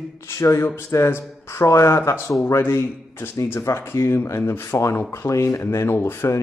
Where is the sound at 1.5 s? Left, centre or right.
Left.